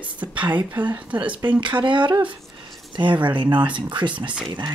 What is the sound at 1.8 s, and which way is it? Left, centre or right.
Speech, right.